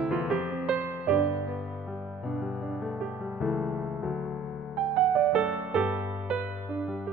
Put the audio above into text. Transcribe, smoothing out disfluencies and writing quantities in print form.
(no speech)